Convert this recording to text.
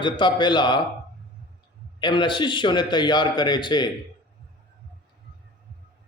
જતા પહેલા એમના શિષ્યોને તૈયાર કરે છે.